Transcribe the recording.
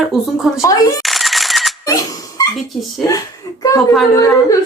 Uzun konuşan bir kişi hoparlörü al.